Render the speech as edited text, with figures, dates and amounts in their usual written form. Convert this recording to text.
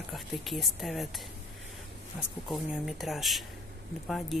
Такие ставят. А сколько у нее метраж? 2,10.